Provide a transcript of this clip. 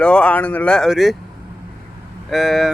ആണെന്നുള്ള ഒരു.